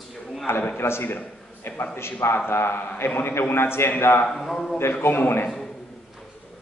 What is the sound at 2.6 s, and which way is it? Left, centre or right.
Speech, left.